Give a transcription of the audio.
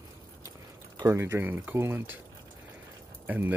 Currently draining the coolant. And